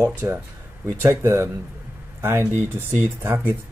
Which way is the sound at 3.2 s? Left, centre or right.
Right.